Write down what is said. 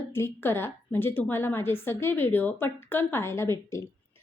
Click करा, म्हणजे तुम्हाला माझे सगळे व्हिडिओ पटकन पाहायला भेटतील.